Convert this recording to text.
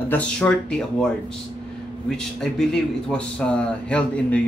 The Shorty Awards, which I believe it was held in New